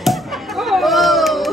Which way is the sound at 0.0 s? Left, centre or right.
Centre.